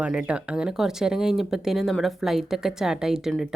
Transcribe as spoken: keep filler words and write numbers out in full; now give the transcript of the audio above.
ആണ് കേട്ടോ. അങ്ങനെ കുറച്ച് നേരം കഴിഞ്ഞപ്പോഴത്തേനും നമ്മുടെ ഫ്ലൈറ്റൊക്കെ ചാട്ടായിട്ടുണ്ട് കേട്ടോ.